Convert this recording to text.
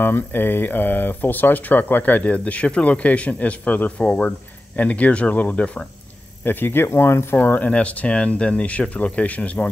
A full-size truck like I did, the shifter location is further forward and the gears are a little different. If you get one for an S10, then the shifter location is going